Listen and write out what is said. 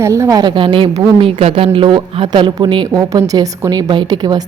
తెల్లవారగానే భూమి గగన్లో ఆ తలుపుని ఓపెన్ చేసుకుని బయటికి వస్తారు.